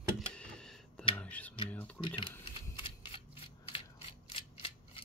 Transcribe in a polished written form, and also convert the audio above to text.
Так, сейчас мы ее открутим.